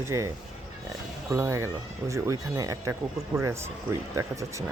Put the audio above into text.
যে খোলা হয়ে গেল, ওই যে ওইখানে একটা কুকুর পড়ে আছে, কই দেখা যাচ্ছে না।